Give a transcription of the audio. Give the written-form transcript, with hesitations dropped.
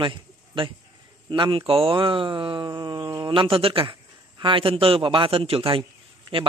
Này, đây, năm có 5 thân tất cả, 2 thân tơ và 3 thân trưởng thành. Em.